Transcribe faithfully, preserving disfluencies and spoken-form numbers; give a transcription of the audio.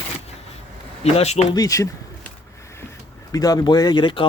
İlaçlı olduğu için bir daha bir boyaya gerek kalmadı.